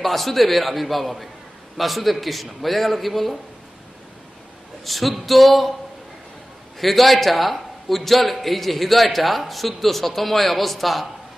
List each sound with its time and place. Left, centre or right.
0.0 s a man's voice: centre
4.8 s a man's voice: centre
6.8 s a man's voice: centre